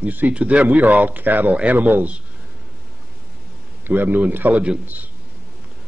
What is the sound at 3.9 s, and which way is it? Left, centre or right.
A man's voice, right.